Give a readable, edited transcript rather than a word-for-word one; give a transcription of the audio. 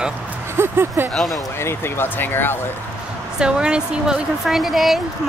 I don't know anything about Tanger Outlet. So we're going to see what we can find today.